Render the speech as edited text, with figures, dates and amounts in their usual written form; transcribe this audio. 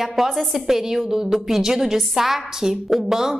Após esse período do pedido de saque, o banco